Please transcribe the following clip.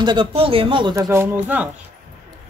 Da ga polijem malo, da ga ono, znaš.